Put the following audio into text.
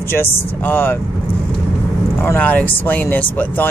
Just, I don't know how to explain this, but